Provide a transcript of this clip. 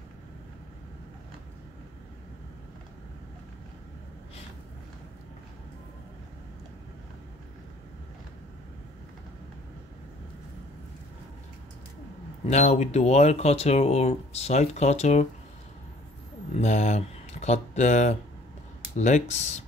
Now with the wire cutter or side cutter, cut the legs.